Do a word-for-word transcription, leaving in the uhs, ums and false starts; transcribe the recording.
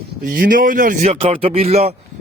Yine oynarız ya kartopu illa.